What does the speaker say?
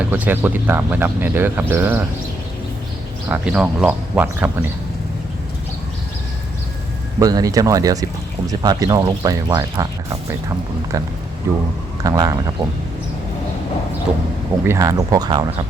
กดแชร์กดติดตามไว้นับแน่เด้อครับเด้อ พาพี่น้องเลาะวัดครับวันนี้ เบิ่งอันนี้จักหน่อยเดี๋ยวผมสิพาพี่น้องลงไปไหว้พระนะครับ ไปทำบุญกันอยู่ข้างล่างนะครับ ผม ตรงองค์วิหารหลวงพ่อขาวนะครับ